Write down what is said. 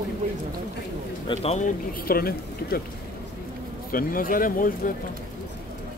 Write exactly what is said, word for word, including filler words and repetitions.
Е там отстрани, тук ето. Страни Назаре, може би е там.